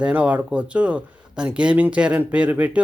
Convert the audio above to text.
ఏదైనా వాడుకోవచ్చు. దాని గేమింగ్ చైర్ అని పేరు పెట్టి.